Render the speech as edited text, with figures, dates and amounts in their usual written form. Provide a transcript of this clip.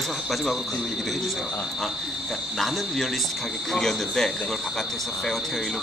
그래서 마지막으로 그 얘기도 해주세요. 그러니까 나는 realistic하게 그렸는데 그걸 바깥에서 fairy tale로.